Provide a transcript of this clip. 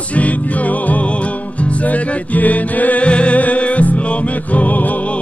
Sitio, sé que tienes lo mejor.